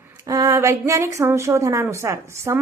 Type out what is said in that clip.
वैज्ञानिक संशोधनानुसार.